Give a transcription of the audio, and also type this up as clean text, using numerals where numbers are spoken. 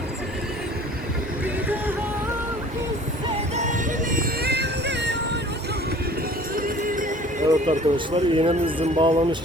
Evet arkadaşlar, iğnemizin bağlanış